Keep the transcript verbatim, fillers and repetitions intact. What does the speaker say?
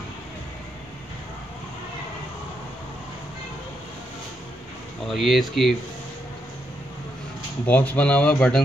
और ये इसकी बॉक्स बना हुआ है, बटन।